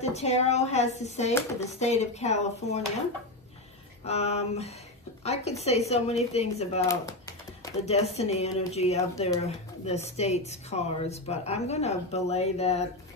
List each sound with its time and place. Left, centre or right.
0.0 s speech: left
4.0 s speech: left
6.9 s typing: centre
7.8 s speech: left